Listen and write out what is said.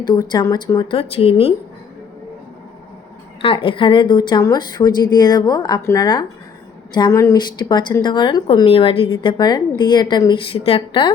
2 চামচ মতো চিনি, আর এখানে 2 চামচ সুজি দিয়ে দেবো। আপনারা যেমন মিষ্টি পছন্দ করেন কমিয়ে বাড়িয়ে দিতে পারেন। দিয়ে এটা মিক্সিতে একটা।